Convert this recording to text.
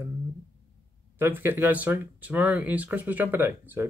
Don't forget, guys, sorry, tomorrow is Christmas Jumper Day. So